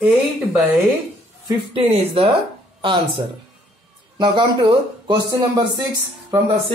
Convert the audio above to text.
8 by 15 is the answer. Now come to question number 6 from the